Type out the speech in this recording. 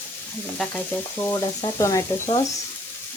अजून टाकायचा आहे थोडासा टोमॅटो सॉस.